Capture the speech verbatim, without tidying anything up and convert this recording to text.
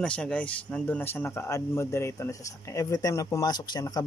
Na siya guys, nandun na siya, naka-add moderator na siya sa akin. Every time na pumasok siya, naka